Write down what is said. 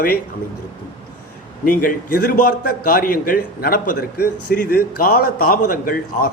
அமைந்திருக்கும். நீங்கள் எதிர்பார்த்த காரியங்கள் நடப்பதற்கு சிறிது கால தாமதங்கள் ஆகலாம்.